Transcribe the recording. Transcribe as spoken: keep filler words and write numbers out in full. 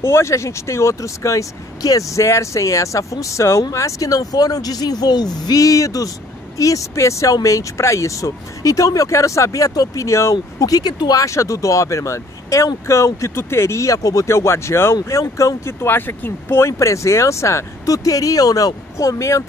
Hoje a gente tem outros cães que exercem essa função, mas que não foram desenvolvidos especialmente para isso. Então eu quero saber a tua opinião. O que que tu acha do Doberman? É um cão que tu teria como teu guardião? É um cão que tu acha que impõe presença? Tu teria ou não? Comenta.